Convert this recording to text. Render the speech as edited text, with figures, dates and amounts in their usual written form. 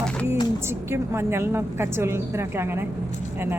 ഈ ഇഞ്ചിക്കും മഞ്ഞളിനും കച്ചുവളത്തിനൊക്കെ അങ്ങനെ എന്നാ.